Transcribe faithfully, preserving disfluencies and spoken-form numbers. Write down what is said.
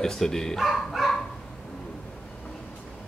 Yesterday.